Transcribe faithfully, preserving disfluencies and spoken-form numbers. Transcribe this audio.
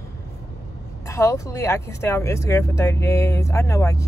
Hopefully I can stay off Instagram for thirty days. I know I can.